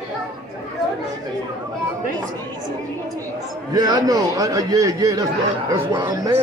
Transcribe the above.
Yeah, I know. Yeah. That's why I'm mad.